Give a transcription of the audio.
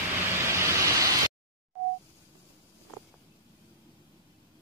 (no speech)